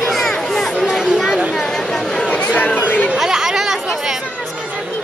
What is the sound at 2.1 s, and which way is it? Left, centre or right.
Chatter, left.